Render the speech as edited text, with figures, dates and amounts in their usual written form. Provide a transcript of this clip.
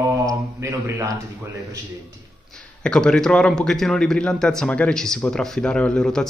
Meno brillante di quelle precedenti. Ecco, per ritrovare un pochettino di brillantezza magari ci si potrà affidare alle rotazioni.